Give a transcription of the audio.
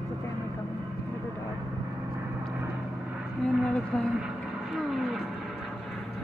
The family coming with their dog. And another plane. Ooh.